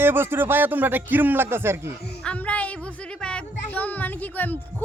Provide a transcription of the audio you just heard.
এই বস্তুটা পাইয়া তোমরা এটা কিরম লাগতেছে আর কি? আমরা এই বস্তুটি পাই একদম মানে কি কই।